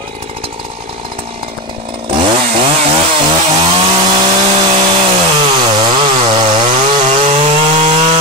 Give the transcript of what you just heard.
(no speech)